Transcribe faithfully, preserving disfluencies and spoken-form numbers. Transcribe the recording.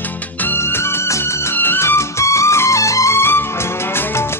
(no speech)